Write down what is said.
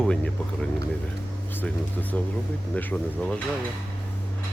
Повинні, по крайній мірі, встигнути це зробити, ніщо не заважає.